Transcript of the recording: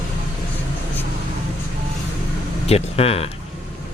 75